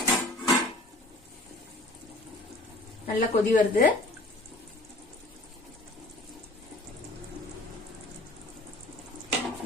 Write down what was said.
நல்லா கொதி வருது.